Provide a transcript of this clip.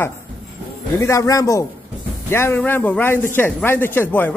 Give me that Rambo. Gavin Rambo, right in the chest. Right in the chest, boy.